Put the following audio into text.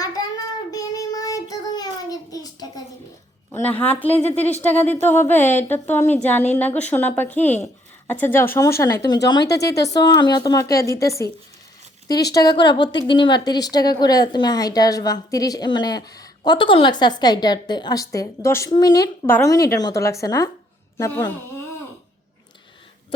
হাঁটানোর বিনিময়ে তো তুমি আমাকে 30 টাকা দিবে। মানে হাঁটলে যে 30 টাকা দিতে হবে এটা তো আমি জানি না গো সোনা পাখি। আচ্ছা যাও, সমস্যা নাই, তুমি জমাইতে চাইতেছো, আমিও তোমাকে দিতেছি 30 টাকা করে প্রত্যেক দিনই বার 30 টাকা করে তুমি হাইটে আসবা। 30 মানে কতক্ষণ লাগছে আজকে হাইটে আসতে? 10 মিনিট 12 মিনিটের মতো লাগছে না? না 15? হ্যাঁ।